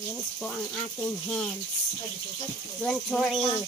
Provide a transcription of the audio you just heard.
Linis po ang aking hands. Don't worry.